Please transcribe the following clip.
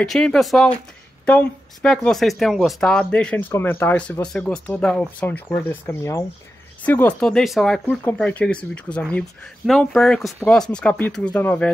Certinho, pessoal? Então, espero que vocês tenham gostado. Deixem nos comentários se você gostou da opção de cor desse caminhão. Se gostou, deixe seu like, curta e compartilhe esse vídeo com os amigos. Não perca os próximos capítulos da novela.